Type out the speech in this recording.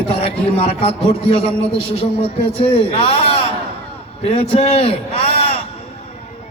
তারা কি মার্কাত ভোট দিয়ে জান্নাতের সুসংবাদ পেয়েছে? পেয়েছে?